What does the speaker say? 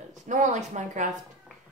No one likes Minecraft.